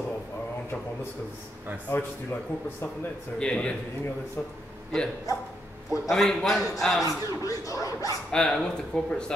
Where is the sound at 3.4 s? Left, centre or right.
Centre.